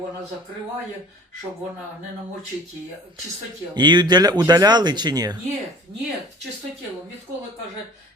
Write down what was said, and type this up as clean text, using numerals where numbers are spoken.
Вона закриває, щоб вона не намочить її. Чистотіло. Її удаляли чи ні? Ні, ні, чистотілом. Відколи, каже,